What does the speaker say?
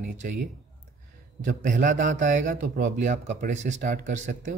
नहीं चाहिए। जब पहला दांत आएगा तो प्रॉब्ली आप कपड़े से स्टार्ट कर सकते हो।